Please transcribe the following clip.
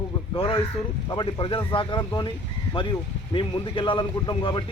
గౌరవిస్తారు. కాబట్టి ప్రజల సహకారంతో మరియు మేము ముందుకెళ్ళాలనుకుంటున్నాం. కాబట్టి.